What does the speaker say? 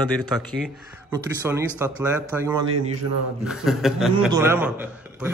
Dele tá aqui, nutricionista, atleta e um alienígena do mundo, né, mano?